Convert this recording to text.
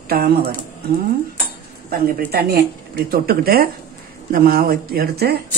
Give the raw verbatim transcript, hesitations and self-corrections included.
ஒட்டாமல் வரும். பாருங்க, இப்படி தண்ணியை இப்படி தொட்டுக்கிட்டு இந்த மாவை எடுத்து.